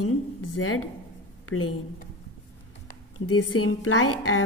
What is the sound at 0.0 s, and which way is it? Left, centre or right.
Speech, left.